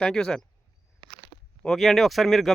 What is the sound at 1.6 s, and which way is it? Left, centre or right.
Speech, centre.